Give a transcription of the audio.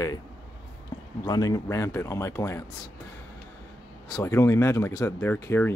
Running rampant on my plants. So I can only imagine, like I said, they're carrying.